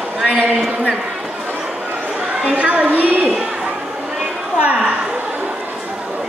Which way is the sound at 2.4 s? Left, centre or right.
Right.